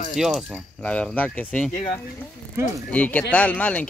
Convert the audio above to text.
Delicioso, la verdad que sí. ¿Y qué tal, Malen?